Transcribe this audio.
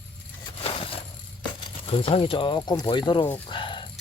근상이 조금 보이도록.